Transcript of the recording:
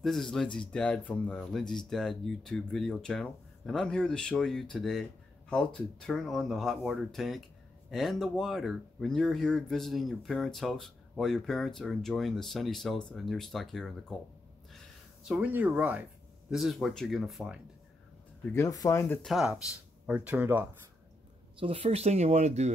This is Lindsay's dad from the Lindsay's Dad YouTube video channel, and I'm here to show you today how to turn on the hot water tank and the water when you're here visiting your parents' house while your parents are enjoying the sunny south and you're stuck here in the cold. So when you arrive, this is what you're going to find. You're going to find the taps are turned off. So the first thing you want to do